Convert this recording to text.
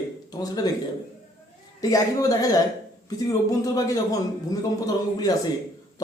তখন সেটা বেঁকে যাবে। ঠিক একইভাবে দেখা যায় পৃথিবীর অভ্যন্তরভাগে যখন ভূমিকম্প তরঙ্গগুলি আসে।